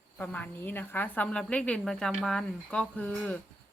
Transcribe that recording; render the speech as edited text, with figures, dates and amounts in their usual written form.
ประมาณนี้นะคะสำหรับเลขเด่นประจำวันก็คือ